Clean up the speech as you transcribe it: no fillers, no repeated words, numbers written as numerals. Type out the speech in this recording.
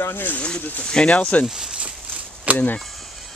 Hey Nelson, get in there.